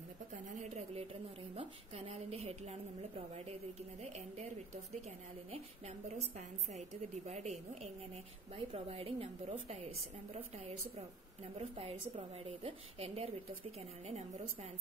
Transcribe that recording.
അപ്പോൾ canal head regulator എന്ന് പറയുമ്പോൾ കനാലിന്റെ ഹെഡിലാണ് നമ്മൾ പ്രൊവൈഡ് ചെയ്തിരിക്കുന്നത്. Entire width of the കനാലിനെ number of spans ആയിട്ട് ഇത് ഡിവൈഡ് ചെയ്യുന്നു. എങ്ങനെ? By providing number of piers provide ചെയ്ത് entire width of the കനാലിനെ number of spans.